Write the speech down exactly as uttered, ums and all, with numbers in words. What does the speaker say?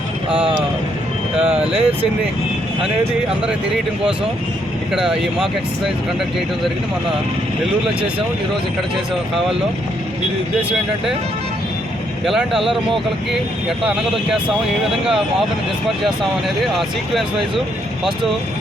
Layers ఎన్ని అనేది అందరికీ తెలియటం కోసం ఇక్కడ ఈ మాక్ ఎక్సర్సైజ్ కండక్ట్ చేయడం జరిగింది. మన నెల్లూరులో చేసాము, ఈరోజు ఇక్కడ చేసాము కావలిలో. ఇది ఉద్దేశం ఏంటంటే, ఎలాంటి అల్లరి మోకలకి ఎట్లా అనగదొక్కేస్తాము, ఏ విధంగా మాబుని డిస్పర్స్ చేస్తాము అనేది ఆ sequence wise first.